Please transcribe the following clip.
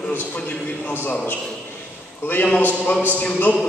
Розподілу вільного залишку. Коли я мав співдоповідь,